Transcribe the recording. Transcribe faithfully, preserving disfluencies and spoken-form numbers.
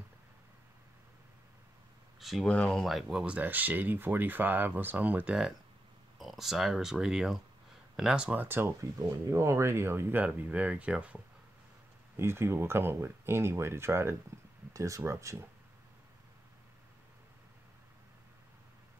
She went on, like, what was that, Shady forty-five or something with that on Sirius Radio. And that's what I tell people. When you're on radio, you gotta be very careful. These people will come up with any way to try to disrupt you.